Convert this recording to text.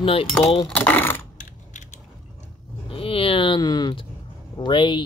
Night Bull and Ray.